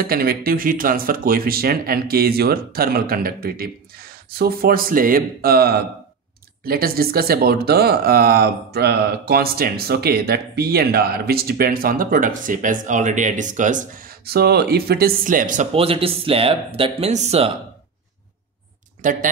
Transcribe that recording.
Convective heat transfer coefficient and K is your thermal conductivity. So for slab, let us discuss about the constants, okay, that P and R, which depends on the product shape, as already I discussed. So if it is slab, suppose it is slab, that means that